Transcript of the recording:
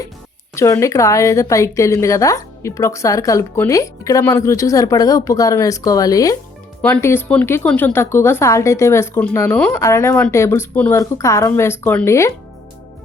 చూడండి, ఇక్కడ ఆయిల్ అయితే పైకి తేలింది కదా. ఇప్పుడు ఒకసారి కలుపుకొని ఇక్కడ మనకు రుచికి సరిపడగా ఉప్పు కారం వేసుకోవాలి. 1 టీ స్పూన్కి కొంచెం తక్కువగా సాల్ట్ అయితే వేసుకుంటున్నాను. అలానే 1 టేబుల్ స్పూన్ వరకు కారం వేసుకోండి.